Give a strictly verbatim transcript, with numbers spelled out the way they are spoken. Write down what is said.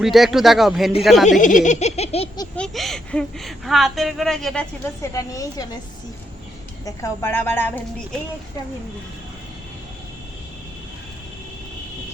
কুড়িটা একটু দেখাও, ভেন্ডিটা না দেখিয়ে। হাতের করে যেটা ছিল সেটা নিয়েই চলে এসেছি। দেখাও বাড়া বাড়া ভেন্ডি, এই একটা ভেন্ডি।